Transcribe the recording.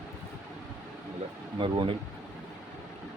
നല്ല മെറൂണിൽ.